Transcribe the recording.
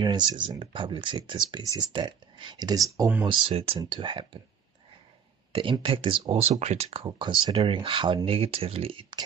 Experiences in the public sector space is that it is almost certain to happen. The impact is also critical considering how negatively it can.